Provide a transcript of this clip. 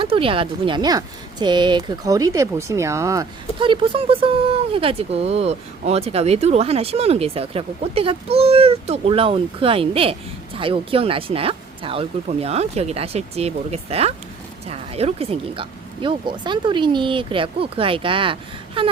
산토리아가 누구냐면 제 그 거리대 보시면 털이 보송보송 해가지고 제가 외두로 하나 심어놓은 게 있어요. 그래갖고 꽃대가 뿔뚝 올라온 그 아이인데, 자, 요 기억나시나요? 자, 얼굴 보면 기억이 나실지 모르겠어요. 자, 요렇게 생긴 거. 요거 산토리니. 그래갖고 그 아이가 하나.